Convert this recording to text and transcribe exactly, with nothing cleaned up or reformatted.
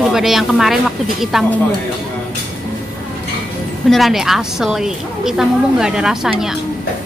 Daripada yang kemarin waktu di Itamomo. Beneran deh, asli Itamomo nggak ada rasanya.